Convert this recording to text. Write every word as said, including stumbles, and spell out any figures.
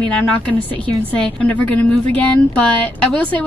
mean, I'm not gonna sit here and say I'm never gonna move again, but I will say